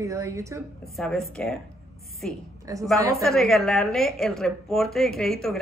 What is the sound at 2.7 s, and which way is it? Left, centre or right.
Speech, centre.